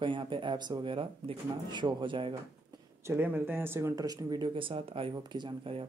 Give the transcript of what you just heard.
यहाँ पे ऐप्स वगैरह दिखना शो हो जाएगा। चलिए मिलते हैं ऐसे इंटरेस्टिंग वीडियो के साथ। I hope की जानकारी आप।